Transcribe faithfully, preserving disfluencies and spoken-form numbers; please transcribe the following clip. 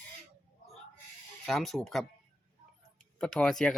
สามสูบครับ ก็ทอเสีย